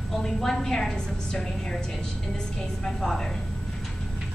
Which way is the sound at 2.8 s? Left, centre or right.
Centre.